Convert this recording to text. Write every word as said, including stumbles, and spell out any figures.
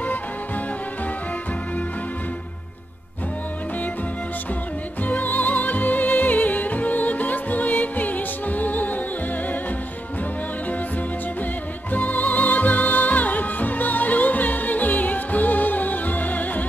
Ani po shkon djali rrugës tu i fishlue, ndalu zogj me tadën, ndalu merr një ftue.